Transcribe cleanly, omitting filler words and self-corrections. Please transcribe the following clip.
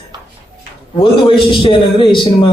ಒಂದು ವೈಶಿಷ್ಟ್ಯ ಏನಂದ್ರೆ ಈ ಸಿನಿಮಾ.